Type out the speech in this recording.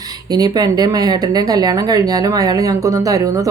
ഇനിയിപ്പോൾ എന്റെയും മേഹേട്ടന്റെയും കല്യാണം കഴിഞ്ഞാലും അയാൾ ഞങ്ങൾക്കൊന്നും തരുമെന്ന്.